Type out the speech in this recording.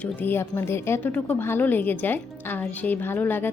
যদি আপনাদের এতটুকু ভালো লেগে যায়, আর সেই ভালো লাগা।